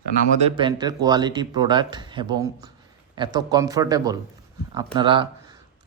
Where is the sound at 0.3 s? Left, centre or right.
Centre.